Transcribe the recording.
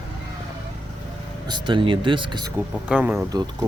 Стальні диски з ковпаками, додатково.